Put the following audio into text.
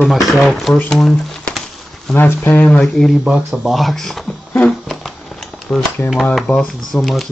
For myself personally. And that's paying like 80 bucks a box. First came out, I busted so much.